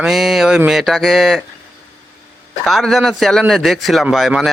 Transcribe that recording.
আমি ওই মেয়েটাকে কার যেন চ্যানেলে দেখছিলাম ভাই, মানে।